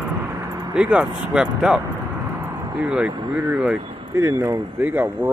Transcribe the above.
They got swept up. They were like literally like they didn't know they got whirled.